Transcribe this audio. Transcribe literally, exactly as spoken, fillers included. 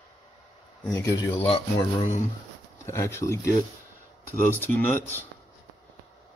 And it gives you a lot more room to actually get to those two nuts.